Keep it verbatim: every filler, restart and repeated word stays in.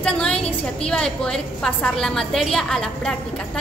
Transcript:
Esta nueva iniciativa de poder pasar la materia a la práctica.